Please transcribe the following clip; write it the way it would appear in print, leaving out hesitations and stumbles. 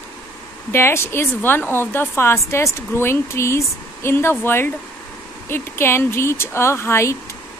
Dash is one of the fastest growing trees in the world. It can reach a height.